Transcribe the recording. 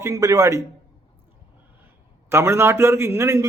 പരിപാടി. തമിഴ്നാട്ടുകാർക്ക് ഇങ്ങനെ.